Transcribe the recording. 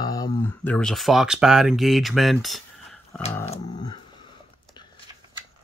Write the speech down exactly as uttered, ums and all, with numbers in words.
Um, there was a Foxbat engagement. Um,